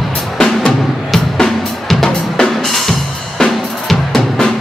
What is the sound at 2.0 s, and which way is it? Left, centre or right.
Drum, centre.